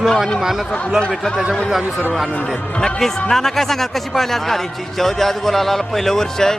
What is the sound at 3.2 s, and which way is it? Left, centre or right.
A man's voice, centre.